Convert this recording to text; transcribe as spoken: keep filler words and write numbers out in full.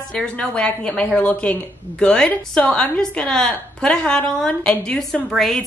There's no way I can get my hair looking good. So I'm just gonna put a hat on and do some braids.